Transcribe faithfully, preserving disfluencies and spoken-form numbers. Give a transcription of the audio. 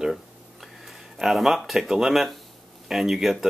Add them up, take the limit, and you get the